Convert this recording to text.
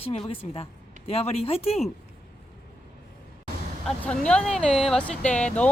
열심히 해보겠습니다. 대야버리 화이팅! 아, 작년에는 왔을 때 너무